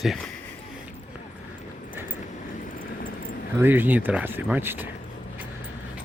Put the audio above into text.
Лижні траси, бачите?